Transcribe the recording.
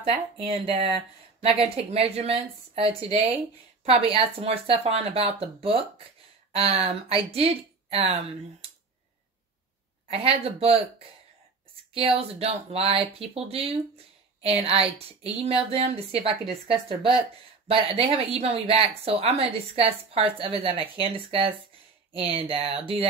That. And I'm not going to take measurements today. Probably add some more stuff on about the book. I had the book Scales Don't Lie, People Do, and I emailed them to see if I could discuss their book, but they haven't emailed me back, so I'm going to discuss parts of it that I can discuss, and I'll do that.